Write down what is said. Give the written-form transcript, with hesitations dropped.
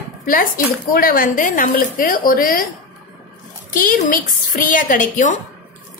Plus இது கூட வந்து நம்மளுக்கு ஒரு கீர் மிக்ஸ் ஃப்ரீயாக கிடைக்கும்.